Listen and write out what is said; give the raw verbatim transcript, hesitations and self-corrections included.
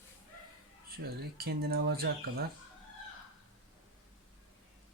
Şöyle kendini alacak kadar.